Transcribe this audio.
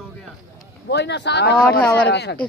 वही ना 8 ओवर।